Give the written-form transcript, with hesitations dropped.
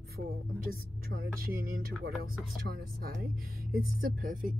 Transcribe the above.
For. I'm just trying to tune into what else it's trying to say. It's a perfect